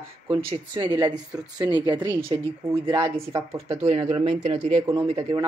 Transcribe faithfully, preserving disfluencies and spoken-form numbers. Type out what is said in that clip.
concezione della distruzione creatrice di cui Draghi si fa portatore, naturalmente è una teoria economica che non ha